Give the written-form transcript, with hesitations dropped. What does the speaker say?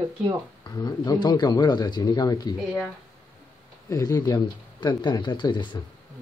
姜。拢总共买偌济钱？你敢会记？会啊。欸，你念等等下再做者算。